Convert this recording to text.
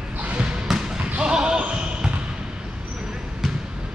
好好好。